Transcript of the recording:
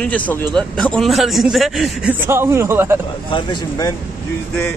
Önce salıyorlar. Onun haricinde salmıyorlar. Kardeşim ben yüzde